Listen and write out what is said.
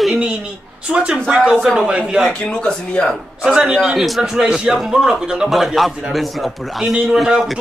Ni nini? Siwache mguu ikauke ndo vibe yake. Ikinuka si ni yangu. Sasa ni nini tunaishi hapo? Mbona unakuja hapa na viatu zinanuka? Ni nini unataka?